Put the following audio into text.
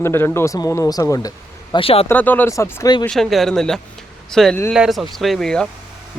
2 ദിവസം 3 ദിവസം കൊണ്ട്. പക്ഷേ അത്രത്തോളം ഒരു സബ്സ്ക്രിപ്ഷൻ കയറുന്നില്ല. സോ എല്ലാവരും സബ്സ്ക്രൈബ് ചെയ്യുക.